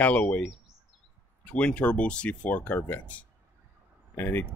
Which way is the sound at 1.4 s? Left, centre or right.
Centre.